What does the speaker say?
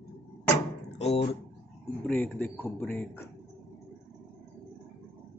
और ब्रेक देखो, ब्रेक।